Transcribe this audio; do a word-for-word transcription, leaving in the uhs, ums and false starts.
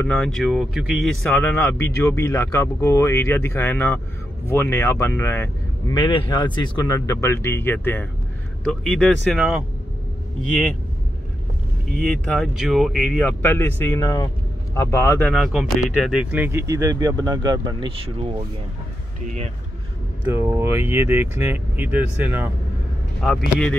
ना जो, क्योंकि ये सारा ना अभी जो भी इलाका आपको एरिया दिखाया ना वो नया बन रहा है, मेरे ख्याल से इसको ना डबल डी कहते हैं। तो इधर से ना ये ये था जो एरिया पहले से ही ना आबाद है ना, कंप्लीट है। देख लें कि इधर भी अपना घर बनने शुरू हो गए हैं, ठीक है। तो ये देख लें इधर से ना, अब ये।